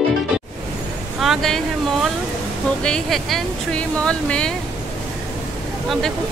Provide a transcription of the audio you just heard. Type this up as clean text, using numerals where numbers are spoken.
आ गए हैं मॉल, हो गई है एंट्री मॉल में। अब देखो।